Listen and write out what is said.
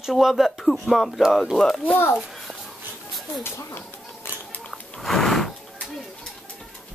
You love that poop mom dog look. Whoa. Holy cow.